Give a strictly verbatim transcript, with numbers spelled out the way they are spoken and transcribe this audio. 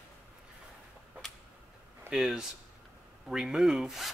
is remove